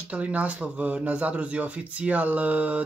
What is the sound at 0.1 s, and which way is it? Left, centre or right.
Speech, right.